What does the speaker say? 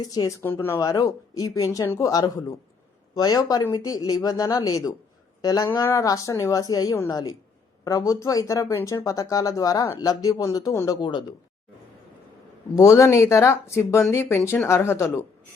చేసుకుంటున్న వారు ఈ పెన్షన్కు అర్హులు. వయోపరిమితి నిబంధన లేదు. తెలంగాణ రాష్ట్ర నివాసి అయి ఉండాలి. ప్రభుత్వ ఇతర పెన్షన్ పథకాల ద్వారా లబ్ధి పొందుతూ ఉండకూడదు. బోధనేతర సిబ్బంది పెన్షన్ అర్హతలు.